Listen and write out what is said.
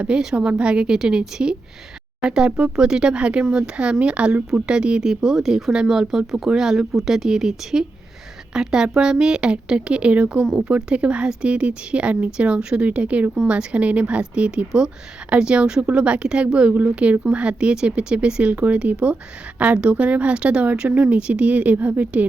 সমান ভাগে কেটে নিচ্ছি। আর তারপর প্রতিটা ভাগের মধ্যে আমি আলুর পুরটা দিয়ে দিব। দেখুন, আমি অল্প অল্প করে আলুর পুরটা দিয়ে দিচ্ছি। আর তারপর আমি একটাকে এরকম উপর থেকে ভাঁজ দিয়ে দিচ্ছি আর নিচের অংশ দুইটাকে এরকম মাঝখানে এনে ভাঁজ দিয়ে দিব। আর যে অংশগুলো বাকি থাকবে ওইগুলোকে এরকম হাত দিয়ে চেপে চেপে সিল করে দিব। আর দোকানের ভাঁজটা দেওয়ার জন্য নিচে দিয়ে এভাবে টেনে।